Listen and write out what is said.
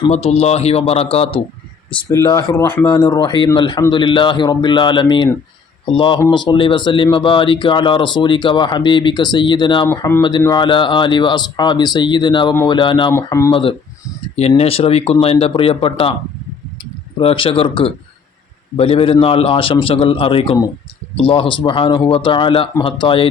റഹ്മത്തുള്ളാഹി വബറകാത്തു. ബിസ്മില്ലാഹിർ റഹ്മാനിർ റഹീം. അൽഹംദുലില്ലാഹി റബ്ബിൽ ആലമീൻ. അല്ലാഹുമ്മ സ്വല്ലി വസല്ലിം വബാരിക് അലാ റസൂലിക വഹബീബിക സയ്യിദിനാ മുഹമ്മദിൻ വഅലാ ആലി വഅസ്ഹാബി സയ്യിദിനാ വമൗലാനാ മുഹമ്മദ്. എന്നെ ശ്രവിക്കുന്ന എന്റെ പ്രിയപ്പെട്ട പ്രേക്ഷകർക്ക് ബലിപെരുന്നാൾ ആശംസകൾ അറിയിക്കുന്നു. അല്ലാഹു സുബ്ഹാനഹു വതആല മഹത്തായ.